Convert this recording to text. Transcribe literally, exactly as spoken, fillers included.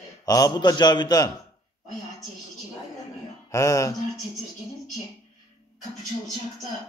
Aa, bu da Cavidan. Bayağı tehlikeli görünüyor. He. O kadar tedirginim ki kapı çalacak da.